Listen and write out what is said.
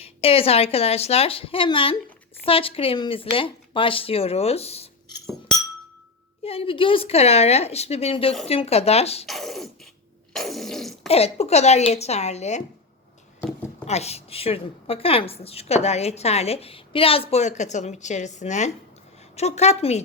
Evet arkadaşlar, hemen saç kremimizle başlıyoruz. Yani bir göz kararı, şimdi benim döktüğüm kadar. Evet, bu kadar yeterli. Ay, düşürdüm. Bakar mısınız? Şu kadar yeterli. Biraz boya katalım içerisine. Çok katmayacağım.